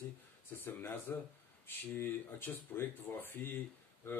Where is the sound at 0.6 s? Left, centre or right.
Left.